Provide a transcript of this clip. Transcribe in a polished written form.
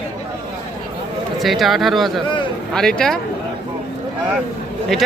আচ্ছা, এটা 18,000। আর এটা? এটা?